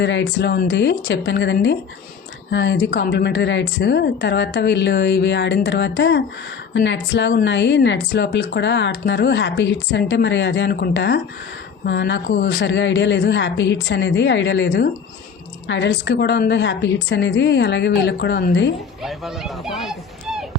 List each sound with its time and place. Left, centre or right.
0.0 s a woman's voice: left
19.0 s speech: centre